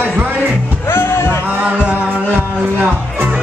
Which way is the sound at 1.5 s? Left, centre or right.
Right.